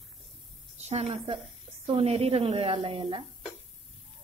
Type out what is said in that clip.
छान असा सोनेरी रंग आला याला.